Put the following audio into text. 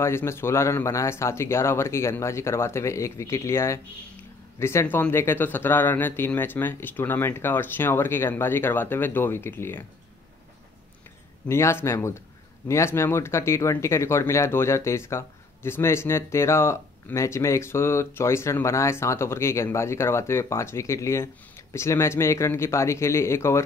जिसमें 16 रन बनाए, साथ ही 11 ओवर की गेंदबाजी करवाते हुए 1 विकेट लिया है। रिसेंट फॉर्म देखें तो 17 रन है 3 मैच में इस टूर्नामेंट का और 6 ओवर की गेंदबाजी करवाते हुए 2 विकेट लिए हैं। नियास महमूद का T20 का रिकॉर्ड मिला है 2023 का, जिसमें इसने 13 मैच में 124 रन बनाए, 7 ओवर की गेंदबाजी करवाते हुए 5 विकेट लिए। पिछले मैच में 1 रन की पारी खेली, 1 ओवर।